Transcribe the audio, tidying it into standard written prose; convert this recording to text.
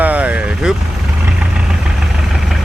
ยฮึบ